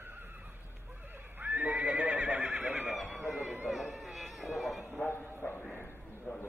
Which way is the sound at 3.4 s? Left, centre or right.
Right.